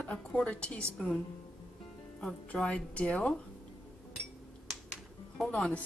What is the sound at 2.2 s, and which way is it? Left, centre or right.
Speech, centre.